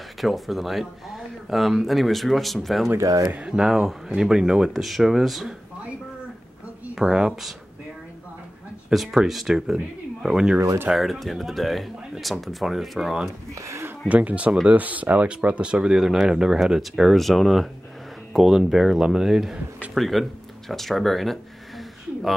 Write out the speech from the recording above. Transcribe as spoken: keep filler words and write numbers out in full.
Kill for the night. Um, anyways, we watched some Family Guy. Now, anybody know what this show is? Perhaps? It's pretty stupid, but when you're really tired at the end of the day, it's something funny to throw on. I'm drinking some of this. Alex brought this over the other night. I've never had it. It's Arizona Golden Bear Lemonade. It's pretty good. It's got strawberry in it.